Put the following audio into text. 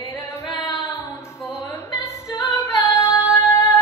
Around for Mr. Right.